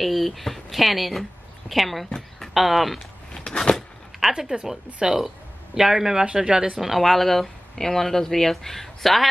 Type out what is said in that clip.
A Canon camera. I took this one. So y'all remember I showed y'all this one a while ago in one of those videos. So I have